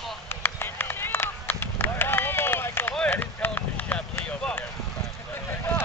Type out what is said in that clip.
I didn't tell him to Chablis over there this time.